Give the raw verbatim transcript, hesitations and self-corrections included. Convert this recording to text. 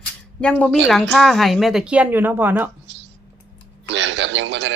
ยังบ่มีหลังคาให้แม่ตะเคียนอยู่เนาะพ่อเนาะ แม่นครับยังบ่ทัน